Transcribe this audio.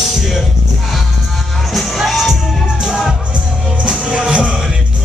Honey.